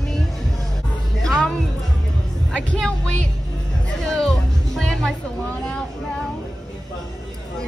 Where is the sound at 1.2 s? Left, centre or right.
Centre.